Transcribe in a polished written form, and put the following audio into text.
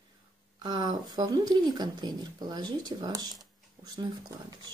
А во внутренний контейнер положите ваш ушной вкладыш.